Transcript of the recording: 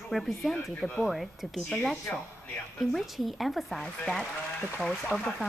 Represented the board to give a lecture, in which he emphasized that the cause of the